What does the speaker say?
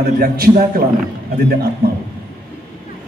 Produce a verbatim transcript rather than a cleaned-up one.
രക്ഷിതാക്കളാണ് അതിന്റെ ആത്മാവ്.